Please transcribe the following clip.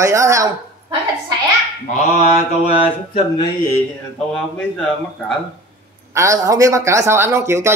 Đó thấy không? Phải sạch sẽ. Bộ tôi súc sinh hay gì tôi không biết mắc cỡ. À, không biết mắc cỡ sao anh không chịu cho.